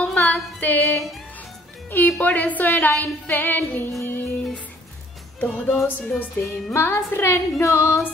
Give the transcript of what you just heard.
Tomate y por eso era infeliz. Todos los demás renos.